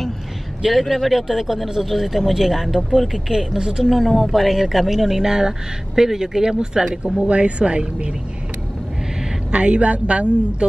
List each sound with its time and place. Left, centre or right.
0.7 s speech: centre
3.5 s speech: right
3.9 s speech: centre; by 6.9 s right
7.2 s speech: right
9.5 s speech: right